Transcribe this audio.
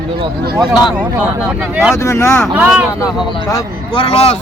তাও দিবেন না? পরে লস।